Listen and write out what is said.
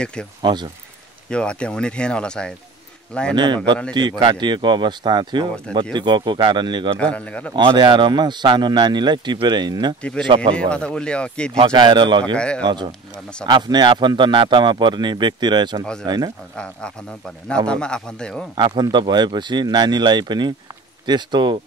थियो। हजुर। यो हत्या हुने थिएन होला सायद। भने बत्ती काटिएको अवस्था थियो, बत्ती गएको कारणले गर्दा अँध्यारोमा सानो नानीलाई टिपेर हिँड्न सफल भयो, फकाएर लग्यो। हजुर, आफ्नै आफन्त नातामा पर्ने व्यक्ति रहेछन् होइन? आफन्त पर्ने, नातामा आफन्तै हो। आफन्त भएपछि नानीलाई पनि त्यस्तो।